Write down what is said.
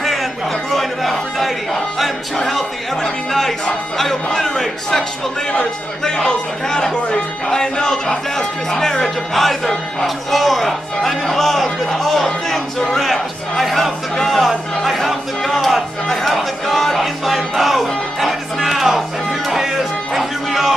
Hand with the groin of Aphrodite. I am too healthy ever to be nice. I obliterate sexual labels, and categories. I annul the disastrous marriage of either to or. I'm in love with all things erect. I have the God. I have the God. I have the God in my mouth. And it is now, and here it is, and here we are.